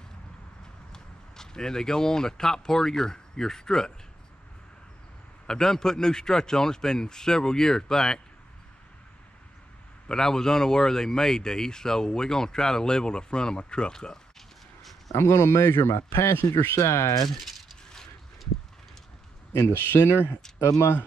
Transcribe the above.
And they go on the top part of your strut. I've done put new struts on. It's been several years back, but I was unaware they made these, so we're going to try to level the front of my truck up. I'm going to measure my passenger side in the center of my